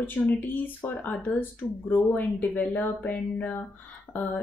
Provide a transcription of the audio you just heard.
Opportunities for others to grow and develop and